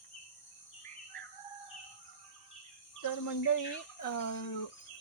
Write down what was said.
तर मंडळी.